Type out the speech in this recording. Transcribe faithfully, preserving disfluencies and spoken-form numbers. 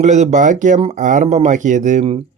உங்களது பாக்கியம் ஆரம்பமாகியது.